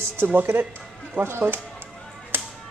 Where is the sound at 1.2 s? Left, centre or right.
Right.